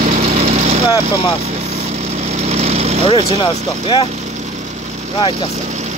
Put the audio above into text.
Pepper Masters. Original stuff, yeah? Right, that's it.